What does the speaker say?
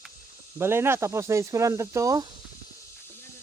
Balay na, tapos na eskwelahan dito oh.